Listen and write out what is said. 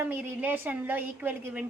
మీ రిలేషన్లో equal give.